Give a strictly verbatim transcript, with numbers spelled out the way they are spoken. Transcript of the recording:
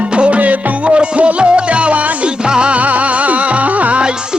ওরে দুয়ার খোলো দেওয়ানি ভাই।